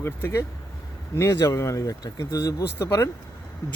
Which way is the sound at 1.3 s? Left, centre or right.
Left.